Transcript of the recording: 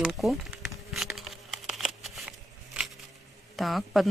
Так, под